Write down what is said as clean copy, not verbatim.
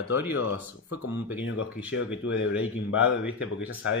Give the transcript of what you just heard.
Fue como un pequeño cosquilleo que tuve de Breaking Bad, ¿viste? Porque ya sabemos.